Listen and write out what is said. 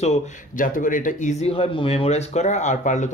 So যাতে করে এটা ইজি হয় মেমোরাইজ করা, আর পারলে।